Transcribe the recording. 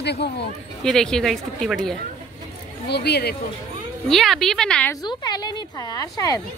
देखो वो, ये देखिए गाइस कितनी बड़ी है। वो भी है देखो। ये अभी बनाया जू, पहले नहीं था यार शायद।